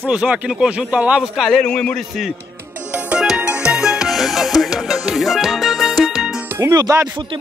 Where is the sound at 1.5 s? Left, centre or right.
Centre.